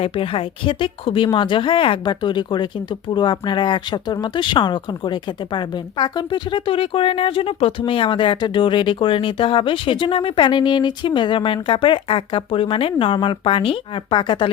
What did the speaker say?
টাইপের হয়, খেতে খুবই মজা হয়। একবার তৈরি করে কিন্তু পুরো আপনারা এক সপ্তাহের মতো সংরক্ষণ করে খেতে পারবেন। পাকন পিঠাটা তৈরি করে নেওয়ার জন্য প্রথমেই আমাদের একটা do ready করে নিতে হবে। সেজন্য আমি প্যানে নিয়ে নিচ্ছি মেজারমেন্ট কাপের 1 কাপ পরিমাণে নর্মাল পানি আর পাকা তালের।